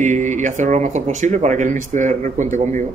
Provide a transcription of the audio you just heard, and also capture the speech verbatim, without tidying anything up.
Y hacerlo lo mejor posible para que el míster cuente conmigo.